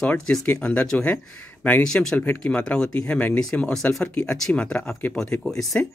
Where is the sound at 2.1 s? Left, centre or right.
Left.